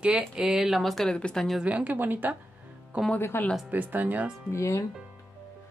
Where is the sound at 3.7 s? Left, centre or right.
Right.